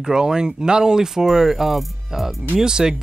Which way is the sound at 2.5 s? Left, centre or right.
Centre.